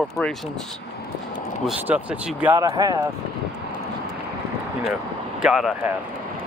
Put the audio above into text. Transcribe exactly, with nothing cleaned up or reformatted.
Corporations with stuff that you gotta have. You know, gotta have.